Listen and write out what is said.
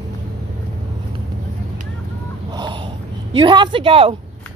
You have to go.